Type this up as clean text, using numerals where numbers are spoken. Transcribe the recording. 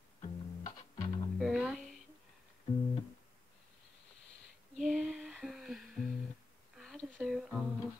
Right? Yeah, I deserve all.